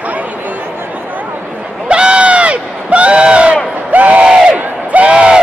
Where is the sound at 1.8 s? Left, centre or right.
Right.